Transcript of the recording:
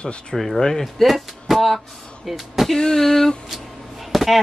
Christmas tree, right? This box is too heavy.